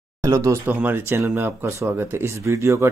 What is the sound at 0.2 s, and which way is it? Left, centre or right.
Speech, right.